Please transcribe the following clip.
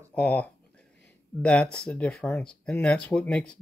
off. That's the difference, and that's what makes